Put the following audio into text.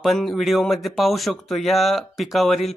आपण व्हिडिओमध्ये पाहू शकतो या पिकावरील.